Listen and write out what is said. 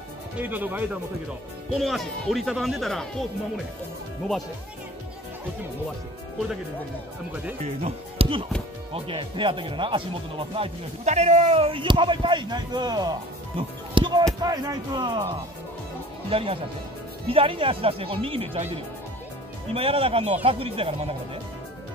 エイトとかエイトもそうやけど、この足折りたたんでたらコース守れへん。伸ばして、こっちも伸ばして、これだけで全然。もう一回で、せーの、よいしょ。オッケー。手やったけどな、足元伸ばすな。相手の打たれる。横幅いっぱい、ナイス。横幅いっぱい、ナイス。左に足出して、左に足出して、これ右めっちゃ空いてるよ。今やらなあかんのは確率やから、真ん中で。